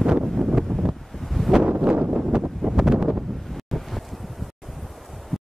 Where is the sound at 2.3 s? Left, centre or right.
Centre.